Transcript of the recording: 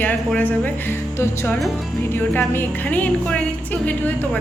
Share করা যাবে। তো চলো, ভিডিওটা আমি এখানেই এন্ড করে দিচ্ছি। ভিডিও তোমাদের।